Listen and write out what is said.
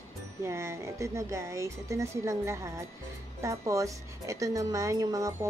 Yan, ito na guys. Ito na silang lahat. Tapos, ito naman yung mga